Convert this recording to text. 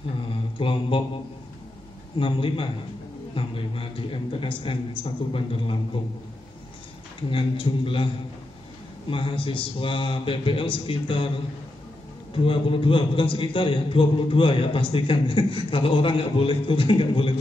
Kelompok 65 di MTSN 1 Bandar Lampung dengan jumlah mahasiswa PBL sekitar 22, bukan sekitar ya, 22 ya, pastikan. Kalau orang nggak boleh kurang, nggak boleh.